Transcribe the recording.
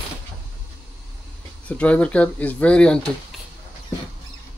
So driver cab is very antique.